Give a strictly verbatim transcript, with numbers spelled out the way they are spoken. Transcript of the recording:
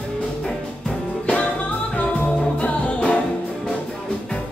Come on over.